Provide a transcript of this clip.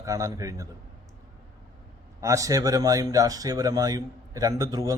കാണാൻ കഴിഞ്ഞത്. ആശയപരമായും രാഷ്ട്രീയപരമായും രണ്ട്.